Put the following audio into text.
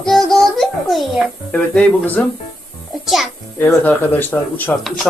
Doğru koyuyor. Evet, ney bu kızım? Uçak. Evet arkadaşlar, uçak. Uçak.